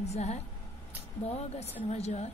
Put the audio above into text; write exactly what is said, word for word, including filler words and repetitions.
زہر۔ باغ آسان وۄجار۔